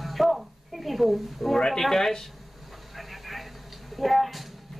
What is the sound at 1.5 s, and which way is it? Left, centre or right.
Speech, centre.